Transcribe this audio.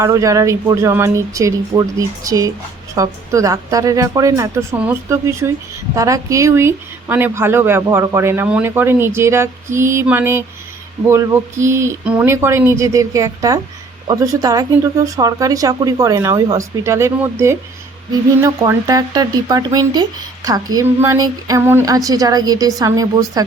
আরও যারা রিপোর্ট জমা নিচ্ছে, রিপোর্ট দিচ্ছে, সব তো ডাক্তারেরা করে না, তো সমস্ত কিছুই তারা কেউই মানে ভালো ব্যবহার করে না। মনে করে নিজেরা কী মানে বলবো, কী মনে করে নিজেদেরকে একটা, অথচ তারা কিন্তু কেউ সরকারি চাকুরি করে না। ওই হসপিটালের মধ্যে বিভিন্ন কন্ট্রাক্টর ডিপার্টমেন্টে থাকে, মানে এমন আছে যারা গেটের সামনে বসে থাকে।